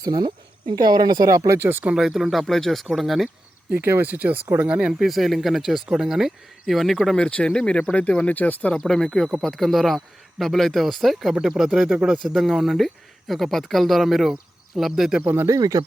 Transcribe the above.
చేస్తున్నాను. ఇంకా ఎవరైనా సరే అప్లై చేసుకున్న రైతులు ఉంటే అప్లై చేసుకోవడం కానీ, ఈకేవైసీ చేసుకోవడం కానీ, ఎన్పిసిఐ లింక్ అనేది చేసుకోవడం కానీ, ఇవన్నీ కూడా మీరు చేయండి. మీరు ఎప్పుడైతే ఇవన్నీ చేస్తారో అప్పుడే మీకు ఈ యొక్క పథకం ద్వారా డబ్బులు అయితే వస్తాయి. కాబట్టి ప్రతి రైతు కూడా సిద్ధంగా ఉండండి. ఈ యొక్క పథకాల ద్వారా మీరు లబ్ధి అయితే పొందండి. మీకు.